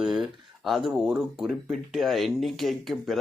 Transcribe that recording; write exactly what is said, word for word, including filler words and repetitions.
அது ஒரு குறிப்பிட்ட எண்ணிக்கைக்கு பிறகு.